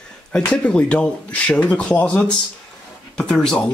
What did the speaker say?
I typically don't show the closets, but there's a